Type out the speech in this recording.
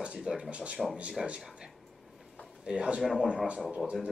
せていただきました。しかも短い時間で、初めの方に話したことは全然。